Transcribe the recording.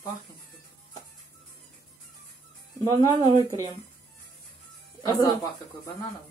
Пахнет. Банановый крем. А запах какой? Банановый?